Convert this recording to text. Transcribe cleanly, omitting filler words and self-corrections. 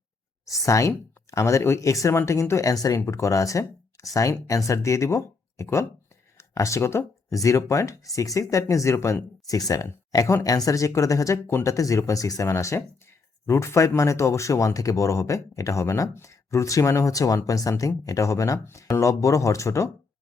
Sign, আমাদের ওই এক্সের মানটা কিন্তু অ্যান্সার ইনপুট করা আছে, সাইন অ্যান্সার দিয়ে দিব, ইকুয়াল আসছে কত? 0.66, that means 0.67। এখন অ্যান্সার চেক করে দেখা যাক কোনটাতে 0.67 আসে। √5 মানে তো অবশ্যই 1 থেকে বড় হবে, এটা হবে না। √3 মানে হচ্ছে 1 পয়েন্ট সামথিং, এটা হবে না। লব বড় হর ছোট।